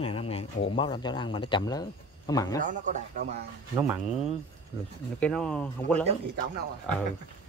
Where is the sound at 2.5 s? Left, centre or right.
Right.